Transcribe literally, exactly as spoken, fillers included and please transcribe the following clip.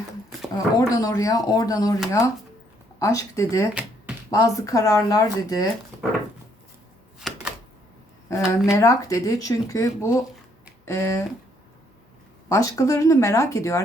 Oradan oraya, oradan oraya aşk dedi. Bazı kararlar dedi. E, merak dedi. Çünkü bu e, başkalarını merak ediyor.